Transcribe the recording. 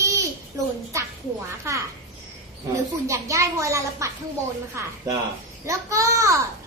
หล่นจากหัวค่ะ หรือฝุ่นหยากไย่พอเวลาเราปัดข้างบนค่ะ จ้า แล้วก็